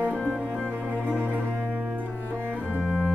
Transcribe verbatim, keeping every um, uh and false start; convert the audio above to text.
(no speech)